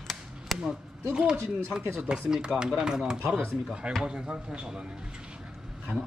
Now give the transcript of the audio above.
그러면 뜨거워진 상태에서 넣습니까? 안 그러면 바로 넣습니까? 달궈진 상태에서 넣는 게 좋고요.